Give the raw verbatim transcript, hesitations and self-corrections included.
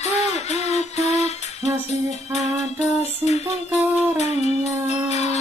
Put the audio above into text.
Ada, masih ada singkong kerangnya.